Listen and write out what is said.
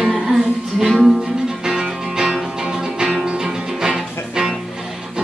I do.